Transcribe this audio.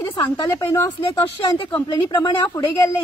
कितें सांगताले पळय न्हू असले तशें आनी ते कंप्लेनी प्रमाणे हांव फुडें गेल्लें.